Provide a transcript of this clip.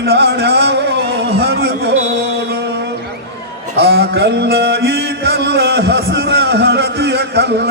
ನಾಡ್ಯಾವೋ ಹರಗೋಲು. ಆ ಕಲ್ಲ ಈ ಕಲ್ಲ ಹಸಿರ ಹಳದಿಯ ಕಲ್ಲ.